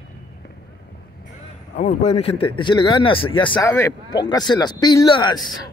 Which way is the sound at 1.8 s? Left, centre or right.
Left.